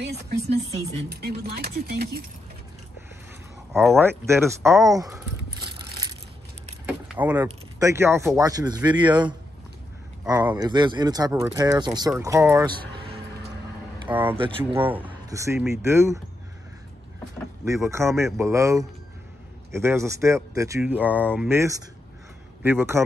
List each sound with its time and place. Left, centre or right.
0.0 s speech: right
3.7 s speech: centre
6.9 s vehicle: centre
7.4 s speech: centre
14.0 s speech: centre
17.6 s speech: centre